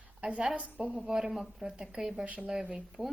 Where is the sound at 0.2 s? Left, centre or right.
Right.